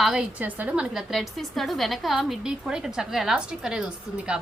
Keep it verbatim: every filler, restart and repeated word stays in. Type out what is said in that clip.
బాగా ఇచ్చేస్తాడు. మనకి ఇలా థ్రెడ్స్ ఇస్తాడు. వెనక మిడ్డీ కూడా ఇక్కడ చక్కగా ఎలాస్టిక్ అనేది వస్తుంది కాబట్టి.